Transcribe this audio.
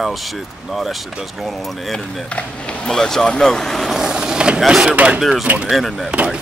Shit and all that shit that's going on on the internet. I'm gonna let y'all know that shit right there is on the internet. Like,